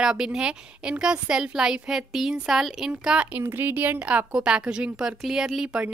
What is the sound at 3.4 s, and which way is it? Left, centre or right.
Speech, right.